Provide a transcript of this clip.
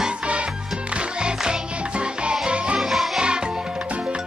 Ud af sengen, tralalala.